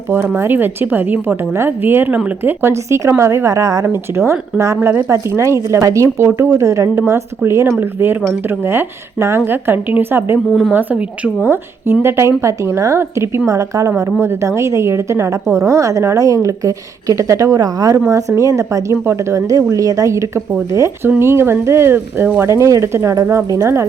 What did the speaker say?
போகிற மாதிரி வச்சு பதியம் போட்டிங்கன்னா வேர் நம்மளுக்கு கொஞ்சம் சீக்கிரமாகவே வர ஆரம்பிச்சிடும். நார்மலாகவே பார்த்தீங்கன்னா இதில் பதியம் போட்டு ஒரு 2 மாதத்துக்குள்ளேயே நம்மளுக்கு வேர் வந்துருங்க. நாங்கள் கண்டினியூஸாக அப்படியே 3 மாதம் விட்டுருவோம். இந்த டைம் பார்த்தீங்கன்னா திருப்பி மழைக்காலம் வரும்போது தாங்க இதை எடுத்து நட போகிறோம். அதனால் எங்களுக்கு கிட்டத்தட்ட ஒரு 6 மாதமே அந்த பதியம் போட்டது வந்து உள்ளே தான் இருக்க போகுது. ஸோ நீங்கள் வந்து உடனே எடுத்து நடணும் அப்படின்னா.